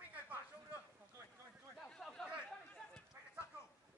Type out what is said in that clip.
Go back. Shoulder. Go in, go in, go in. Make the tackle.